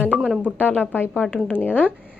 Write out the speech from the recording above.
మనం బుట్టాల పై పార్ట్ ఉంటుంది కదా,